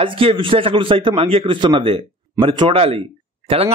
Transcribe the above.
రాజకీయ విశ్లేషకులు సైతం అంగీకరిస్తున్నదే. మరి చూడాలి. తెలంగాణ.